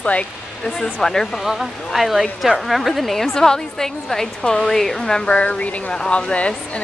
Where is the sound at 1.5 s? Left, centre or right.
Centre.